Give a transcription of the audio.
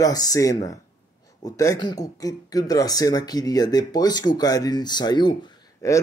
Dracena. O técnico que o Dracena queria depois que o Carille saiu era